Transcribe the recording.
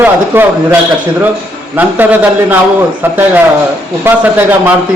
ಅದಕ್ಕೂ ಅವ್ರು ನಿರಾಕರಿಸಿದರು. ನಂತರದಲ್ಲಿ ನಾವು ಉಪವಾಸ ಸತ್ಯಾಗ್ರಹ ಮಾಡ್ತೀವಿ.